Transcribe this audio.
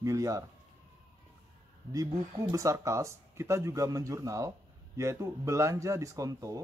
miliar. Di buku besar kas, kita juga menjurnal yaitu belanja diskonto